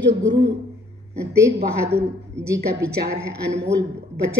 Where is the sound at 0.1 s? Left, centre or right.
Right.